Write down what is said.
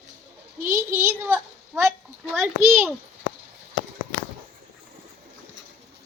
He is working.